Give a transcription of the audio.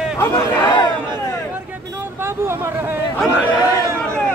अमर रहे। स्वर्गीय विनोद बाबू अमर रहे। अमर रहे।